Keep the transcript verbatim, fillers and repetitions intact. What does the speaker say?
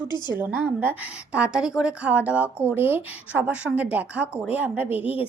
ছুটি ছিল না। আমরা তাড়াতাড়ি করে খাওয়া দাওয়া করে সবার সঙ্গে দেখা করে আমরা বেরিয়ে গেছি।